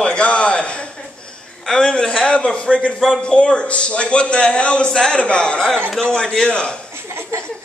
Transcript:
My God. I don't even have a freaking front porch. Like, what the hell is that about? I have no idea.